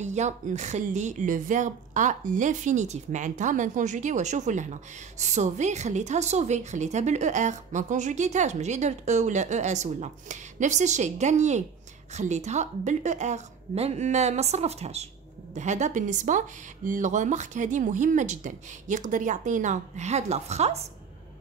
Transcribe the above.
نخلي le verbe à l'infinitif، معناتها ما نكونجوغي. شوفوا لهنا sauver خليتها sauvé، خليتها بال ER، ما كونجوغيتهاش، ماشي درت e ولا ES ولا. نفس الشيء gagner خليتها بال ER، ما صرفتهاش. هذا بالنسبة لل remarque، هذه مهمة جدا. يقدر يعطينا هاد la phrase.